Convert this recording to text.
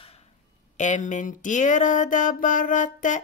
É mentira da barata.